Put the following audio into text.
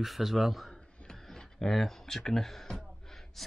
As well. Just gonna.